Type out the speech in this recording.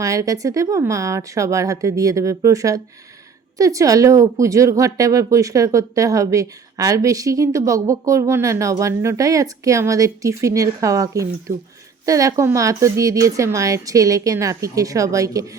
মায়ের কাছে দেবো, মা সবার হাতে দিয়ে দেবে প্রসাদ। তো চলো পুজোর ঘরটা এবার পরিষ্কার করতে হবে। আর বেশি কিন্তু বকবক করবো না, নবান্নটাই আজকে আমাদের টিফিনের খাওয়া কিন্তু। তো দেখো মা তো দিয়ে দিয়েছে মায়ের ছেলেকে, নাতিকে, সবাইকে।